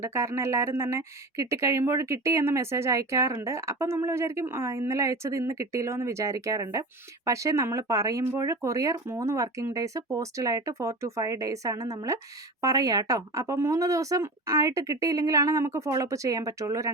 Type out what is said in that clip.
കാരണം എല്ലാവരും തന്നെ കിട്ടിക്കഴിയുമ്പോൾ കിട്ടി എന്ന് മെസ്സേജ് അയക്കാറുണ്ട്. അപ്പം നമ്മൾ വിചാരിക്കും ഇന്നലെ അയച്ചത് ഇന്ന് കിട്ടിയല്ലോ എന്ന് വിചാരിക്കാറുണ്ട്. പക്ഷേ നമ്മൾ പറയുമ്പോൾ courier 3 working days, പോസ്റ്റിലായിട്ട് 4 to 5 ഡേയ്സാണ് നമ്മൾ പറയുക കേട്ടോ. അപ്പോൾ 3 ദിവസം ആയിട്ട് കിട്ടിയില്ലെങ്കിലാണ് നമുക്ക് ഫോളോ അപ്പ് ചെയ്യാൻ പറ്റുള്ളൂ.